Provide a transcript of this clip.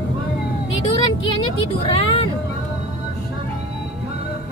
Tiduran, kiannya tiduran.